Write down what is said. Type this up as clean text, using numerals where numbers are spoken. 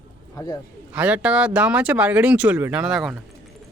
1000। 1000 টাকার দাম আছে, বার্গেনিং চলবে। ডানা দেখো না।